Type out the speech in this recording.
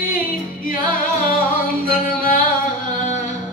Yondirma.